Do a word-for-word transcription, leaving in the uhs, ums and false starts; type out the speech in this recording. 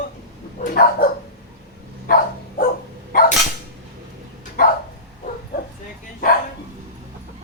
Second shot.